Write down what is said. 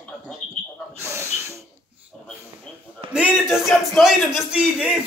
Nee, das ist ganz neu, das ist die Idee.